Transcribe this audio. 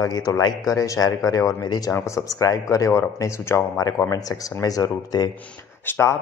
लगे तो लाइक करें, शेयर करें और मेरे चैनल को सब्सक्राइब करें और अपने सुझाव हमारे कमेंट सेक्शन में ज़रूर दें। स्टार।